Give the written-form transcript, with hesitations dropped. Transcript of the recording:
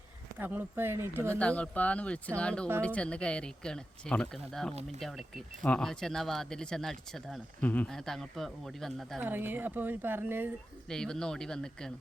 തങ്ങളുപ്പ എണീറ്റ് വന്നു. തങ്ങൾപ്പാന്ന് വിളിച്ചങ്ങാണ്ട് ഓടി ചെന്ന് കയറിയിരിക്കുകയാണ് ചെയ്തിരിക്കണത് ആ റൂമിന്റെ അവിടേക്ക്. അങ്ങനെ ചെന്ന വാതിൽ ചെന്ന് അടിച്ചതാണ്. അങ്ങനെ തങ്ങൾപ്പ ഓടി വന്നതാണ്. ഇറങ്ങി അപ്പോൾ പറഞ്ഞ് ലൈവെന്ന് ഓടി വന്നിക്കാണ്.